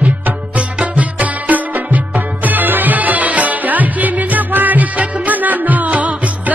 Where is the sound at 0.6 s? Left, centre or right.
Right.